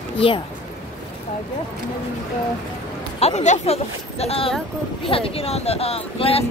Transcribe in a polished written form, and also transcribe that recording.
Yeah. I guess maybe, I think that's for the you have to get on the glass.